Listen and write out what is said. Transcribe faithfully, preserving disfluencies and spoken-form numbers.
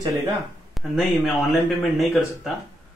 चलेगा? नहीं, मैं ऑनलाइन पेमेंट नहीं कर सकता।